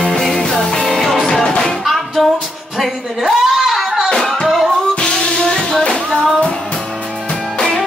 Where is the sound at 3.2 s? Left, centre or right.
Centre.